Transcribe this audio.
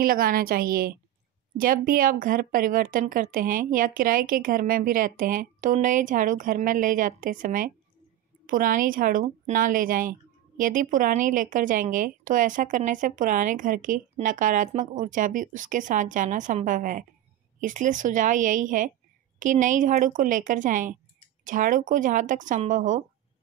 लगाना चाहिए। जब भी आप घर परिवर्तन करते हैं या किराए के घर में भी रहते हैं तो नए झाड़ू घर में ले जाते समय पुरानी झाड़ू ना ले जाएं। यदि पुरानी लेकर जाएंगे तो ऐसा करने से पुराने घर की नकारात्मक ऊर्जा भी उसके साथ जाना संभव है। इसलिए सुझाव यही है कि नई झाड़ू को लेकर जाएं। झाड़ू को जहाँ तक संभव हो।